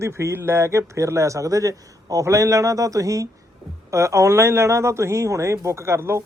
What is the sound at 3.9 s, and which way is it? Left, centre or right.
Speech, right.